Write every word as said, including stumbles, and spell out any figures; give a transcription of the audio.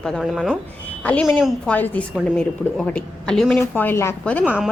పదండి మనం. Aluminium foil తీసుకోండి మీరు ఇప్పుడు ఒకటి. అల్యూమినియం ఫాయిల్ లేకపోతే మామూలు.